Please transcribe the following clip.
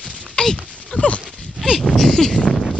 Allez, encore. Allez.